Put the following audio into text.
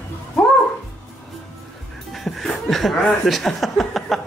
Woo! All right.